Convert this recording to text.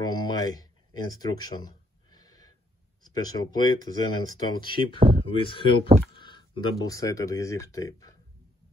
From my instruction special plate, then install chip with help double-sided adhesive tape.